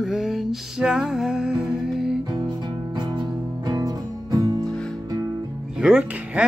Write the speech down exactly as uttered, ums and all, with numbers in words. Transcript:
Inside. You're a